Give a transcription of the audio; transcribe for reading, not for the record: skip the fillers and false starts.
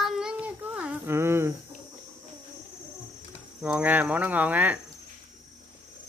Nữa nha các bạn. Ừ. Ngon nha, món nó ngon á.